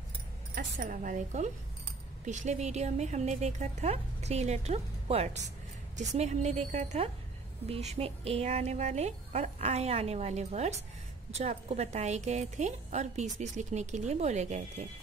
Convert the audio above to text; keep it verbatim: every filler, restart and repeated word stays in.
अस्सलाम वालेकुम। पिछले वीडियो में हमने देखा था three letter words, जिसमें हमने देखा था बीच में ए आने वाले और आई आने वाले वर्ड्स जो आपको बताए गए थे और बीस बीस लिखने के लिए बोले गए थे।